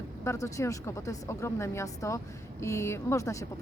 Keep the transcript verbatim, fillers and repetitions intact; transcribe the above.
Bardzo ciężko, bo to jest ogromne miasto i można się po